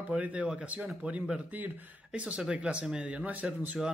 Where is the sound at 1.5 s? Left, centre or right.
Right.